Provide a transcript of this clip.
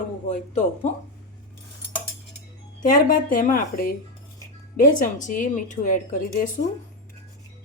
હોય તો હો. ત્યારબાદ તેમાં આપણે 2 ચમચી મીઠું એડ કરી દઈશું.